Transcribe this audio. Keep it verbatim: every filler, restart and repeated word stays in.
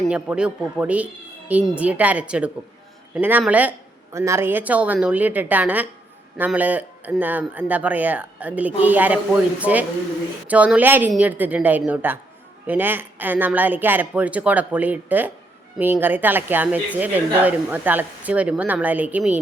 മഞ്ഞപ്പൊടി, ഉപ്പുപൊടി, ഇഞ്ചിയിട്ട് അരച്ചെടുക്കും. പിന്നെ നമ്മൾ നിറയെ ചുവന്നുള്ളി ഇട്ടിട്ടാണ് നമ്മൾ എന്താ പറയുക, അതിലേക്ക് ഈ അരപ്പൊഴിച്ച് ചുവന്നുള്ളി അരിഞ്ഞെടുത്തിട്ടുണ്ടായിരുന്നു കേട്ടോ. പിന്നെ നമ്മളതിലേക്ക് അരപ്പൊഴിച്ച് കുടപ്പുളി ഇട്ട് മീൻകറി തിളയ്ക്കാൻ വെച്ച് വെന്ത് വരുമ്പോൾ, തിളച്ച് വരുമ്പോൾ നമ്മളതിലേക്ക് മീൻ.